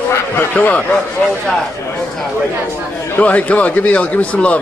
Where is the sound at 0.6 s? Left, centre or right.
Left.